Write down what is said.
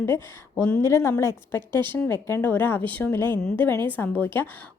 ഒന്നിലും നമ്മൾ എക്സ്പെക്റ്റേഷൻ വെക്കേണ്ട ഒരാവശ്യവുമില്ല. എന്ത് വേണമെങ്കിലും സംഭവിക്കാം.